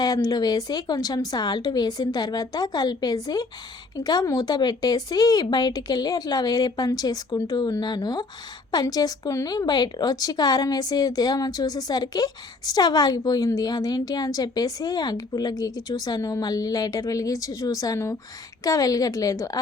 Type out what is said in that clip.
అందులో వేసి కొంచెం సాల్ట్ వేసిన తర్వాత కలిపేసి ఇంకా మూత పెట్టేసి బయటికి వెళ్ళి అట్లా వేరే పని చేసుకుంటూ ఉన్నాను. పని చేసుకుని బయట వచ్చి కారం వేసి చూసేసరికి స్టవ్ ఆగిపోయింది. అదేంటి అని చెప్పేసి అగ్గిపుల్ల గీకి చూసాను, మళ్ళీ లైటర్ వెలిగించి చూసాను, ఇంకా వెలగట్లేదు.